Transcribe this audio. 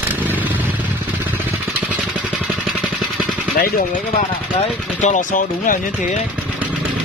Đấy, được rồi các bạn ạ. Đấy, mình cho lò xo đúng là như thế đấy.